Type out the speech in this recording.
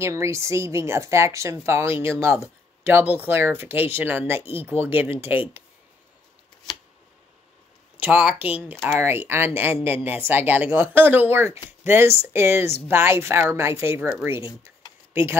And receiving affection, falling in love. Double clarification on the equal give and take. Talking. All right, I'm ending this. I got to go to work. This is by far my favorite reading because